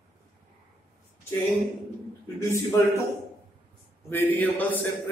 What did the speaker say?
Chain reducible to variable separate.